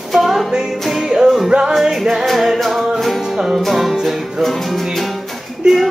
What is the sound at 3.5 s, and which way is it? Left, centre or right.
Music, centre.